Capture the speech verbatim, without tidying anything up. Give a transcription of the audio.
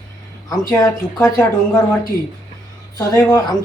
आमच्या दुःखाच्या डोंगरवरती सदैव आम.